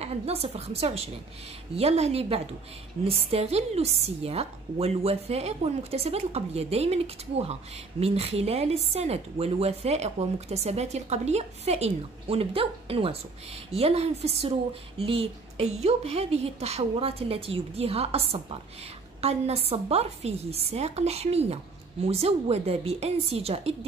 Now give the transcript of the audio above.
عندنا 0.25. يلا اللي بعده، نستغل السياق والوثائق والمكتسبات القبلية، دايما نكتبوها من خلال السند والوثائق ومكتسبات القبلية فإن، ونبداو نواسو. يلا نفسروا لأيوب هذه التحورات التي يبديها الصبار. قالنا الصبار فيه ساق لحمية مزودة بأنسجة.